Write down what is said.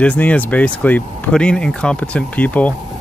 Disney is basically putting incompetent people